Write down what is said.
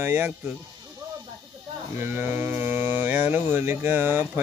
Yak tu. Yang no bo dika.